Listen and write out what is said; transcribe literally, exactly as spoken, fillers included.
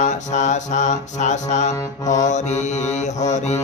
সা সা সা সা হরে হরে।